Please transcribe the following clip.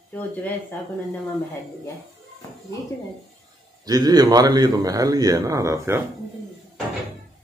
जो जुवैद साहब ने नवा महल लिया है। जी जुवैद। जी, हमारे लिए तो महल ही है ना राफिया।